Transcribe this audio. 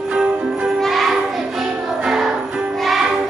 That's the jingle bell. That's